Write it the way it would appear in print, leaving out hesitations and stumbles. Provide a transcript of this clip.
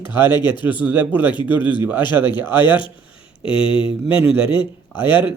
Hale getiriyorsunuz ve buradaki gördüğünüz gibi aşağıdaki ayar menüleri ayar.